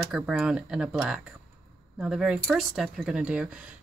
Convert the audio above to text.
Darker brown and a black. Now the very first step you're going to do